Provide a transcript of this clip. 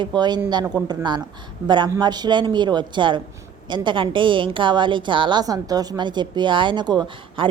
అయిపోయిందనుకుంటున్నాను. బ్రహ్మర్షులైన మీరు వచ్చారు. ఎంతకంటే ఏం కావాలి? చాలా సంతోషమని చెప్పి ఆయనకు.